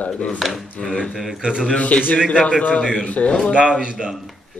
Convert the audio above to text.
Neredeyse. Evet, katılıyorum. Kesinlikle Şehir biraz daha katılıyorum. şey ama- Daha vicdanlı.